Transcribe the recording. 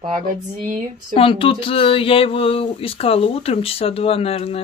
Погоди, все Он тут, я его искала утром, часа два, наверное.